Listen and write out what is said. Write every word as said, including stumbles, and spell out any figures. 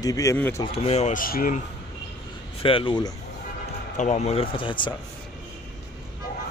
دي بي ام تلتمية وعشرين الفئة الأولى، طبعا من غير فتحة سقف.